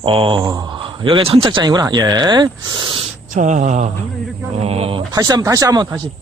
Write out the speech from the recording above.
여기가 선착장이구나. 예. 자, 다시 한번, 다시 한번, 다시.